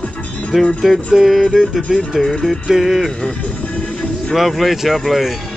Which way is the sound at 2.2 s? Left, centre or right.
Centre.